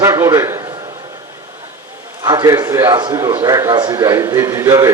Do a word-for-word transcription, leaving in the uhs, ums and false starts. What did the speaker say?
করে আগের যে আসিল শেখ হাসিনা, এই বেদিটারে।